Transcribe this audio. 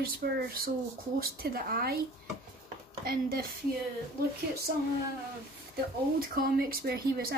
Were so close to the eye, and if you look at some of the old comics where he was